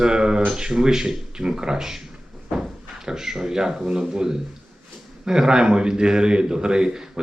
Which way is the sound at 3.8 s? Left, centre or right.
Centre.